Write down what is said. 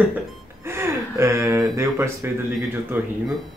Daí eu participei da Liga de Otorrino.